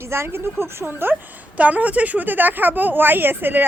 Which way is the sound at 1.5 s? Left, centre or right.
Right.